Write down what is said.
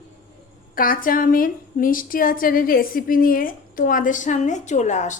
কাঁচা আমের মিষ্টি আচারের রেসিপি নিয়ে তোমাদের সামনে চলে আসলাম।